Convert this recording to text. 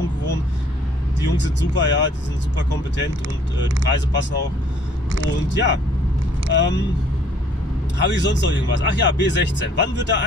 Gewohnt. Die Jungs sind super, ja, die sind super kompetent und die Preise passen auch. Und ja, habe ich sonst noch irgendwas? Ach ja, B16. Wann wird er